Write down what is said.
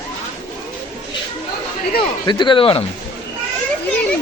ரித்துக்கு எது வேணும்?